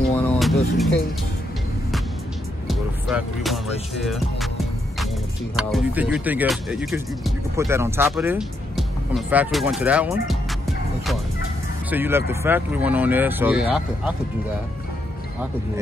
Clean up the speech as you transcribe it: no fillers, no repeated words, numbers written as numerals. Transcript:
One on just in case. With a factory one right there. See how you think you could put that on top of there? From the factory one to that one? Which one? So you left the factory one on there, so yeah, I could do that. I could do